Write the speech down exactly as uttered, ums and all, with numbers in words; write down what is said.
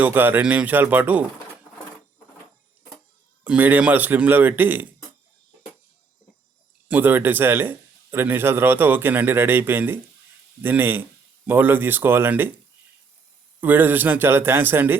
ఒక రెండు నిమిషాల పాటు మీడియం are స్లిమ్లో పెట్టి మూత పెట్టేసేయాలి. రెండు నిమిషాల తర్వాత ఓకేనండి, రెడీ అయిపోయింది. దీన్ని బౌల్లోకి తీసుకోవాలండి. వీడియో చూసినందుకు చాలా thanks అండి.